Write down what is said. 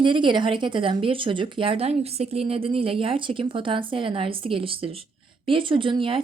İleri geri hareket eden bir çocuk yerden yüksekliği nedeniyle yerçekim potansiyel enerjisi geliştirir. Bir çocuğun yer